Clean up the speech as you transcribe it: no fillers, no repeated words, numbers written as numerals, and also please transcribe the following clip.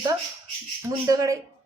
ಮುಂದಗಡೆ.